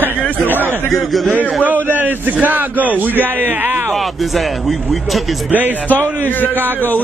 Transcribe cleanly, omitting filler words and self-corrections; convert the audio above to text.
They stole that in Chicago. We got it out. We robbed his ass. We took his They stole it in Chicago.